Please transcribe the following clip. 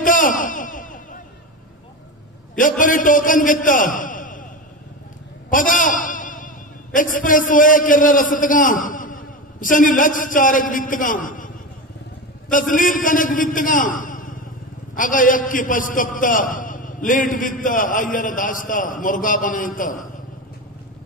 یک برے ٹوکن گتا، پدا ایکسپریس وے کرا رستگاں، اشانی لج چارگ بیتگاں، تذلیل کنگ بیتگاں۔ اگا یکے پش کپتا، لیٹ بیتا، آئی ءَ را داشتا، مرگا بنائینتا۔